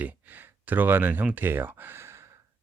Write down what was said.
들어가는 형태예요.